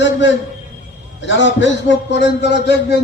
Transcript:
দেখবেন, যারা ফেসবুক করেন তারা দেখবেন।